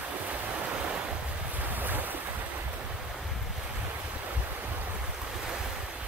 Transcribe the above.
(no speech)